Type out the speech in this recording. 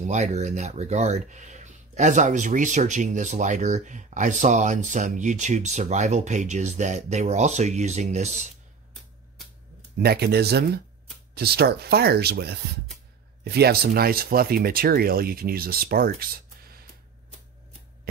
Lighter in that regard. As I was researching this lighter, I saw on some YouTube survival pages that they were also using this mechanism to start fires with. If you have some nice fluffy material, you can use the sparks.